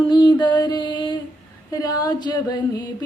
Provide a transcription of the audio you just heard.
ಮುನಿದರೆ ರಾಜ್ಯವನ್ನೇ.